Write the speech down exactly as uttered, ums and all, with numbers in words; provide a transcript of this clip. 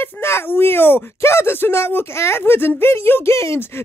It's not real! Characters do not look average in video games!